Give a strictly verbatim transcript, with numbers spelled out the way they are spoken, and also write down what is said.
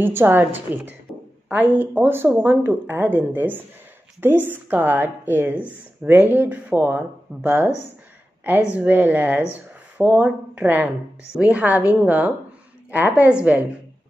Recharge it. I also want to add in this, this card is valid for bus as well as for trams. We having a app as well.